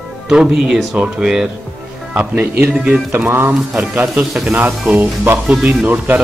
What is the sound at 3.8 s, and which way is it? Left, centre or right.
Speech, right.